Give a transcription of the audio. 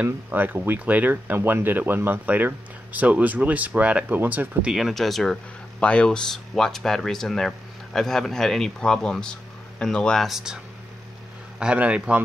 Like a week later, and one did it 1 month later. So it was really sporadic, but once I've put the Energizer BIOS watch batteries in there, I haven't had any problems in the last, I haven't had any problems.